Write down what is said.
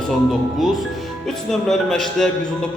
99, 3 nömrəli məktəb, 119.